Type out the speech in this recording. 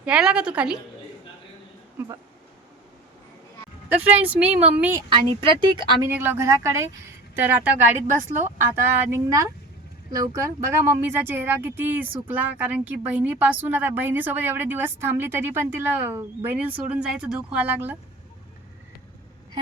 यायला का तू खाली? तर फ्रेंड्स, मी, मम्मी आणि प्रतीक आम्ही निघलो घराकडे. तर आता गाडीत बसलो, आता निघणार लवकर. बघा, मम्मीचा चेहरा किती सुकला, कारण की बहिणीपासून आता बहिणीसोबत एवढे दिवस थांबली तरी पण तिला बहिणीला सोडून जायचं दुःख व्हायला लागलं.